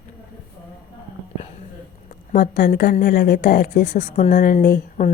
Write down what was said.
మొత్తానికి అన్నీ ఇలాగే తయారు చేసేసుకున్నానండి.